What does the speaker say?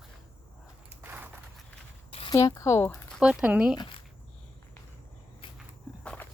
เนี่ยเขาเปิดทางนี้